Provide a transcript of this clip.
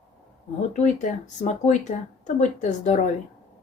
Готуйте, смакуйте та будьте здорові!